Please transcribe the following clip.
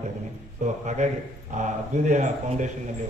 ಇದ್ದೀನಿ. ಸೊ ಹಾಗಾಗಿ ಆ ಅಭ್ಯುದಯ ಫೌಂಡೇಶನ್ ಅಲ್ಲಿ.